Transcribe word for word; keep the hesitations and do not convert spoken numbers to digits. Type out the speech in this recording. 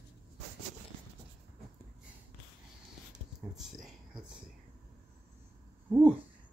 Let's see. Let's see. Ooh.